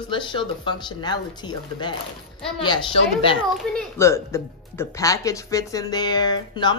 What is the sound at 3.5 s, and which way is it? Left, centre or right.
Speech, centre.